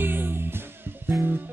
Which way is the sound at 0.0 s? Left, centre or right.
Right.